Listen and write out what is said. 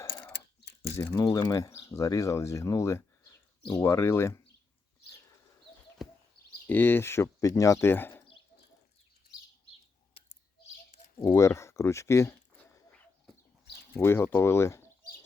Зігнули ми, зарізали, зігнули, уварили. І щоб підняти уверх крючки, виготовили.